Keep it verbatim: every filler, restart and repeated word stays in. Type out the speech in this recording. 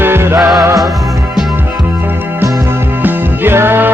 Raz.